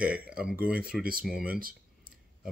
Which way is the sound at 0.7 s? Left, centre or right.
Centre.